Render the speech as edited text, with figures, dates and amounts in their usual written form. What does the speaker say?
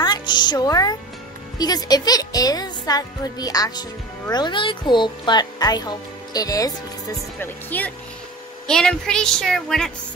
Not sure, because if it is, that would be actually really, really cool, but I hope it is, because this is really cute. And I'm pretty sure when it's